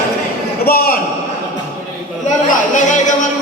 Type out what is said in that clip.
Come on. എല്ലാവരും വാ, എല്ലാ ഗായികമാരും.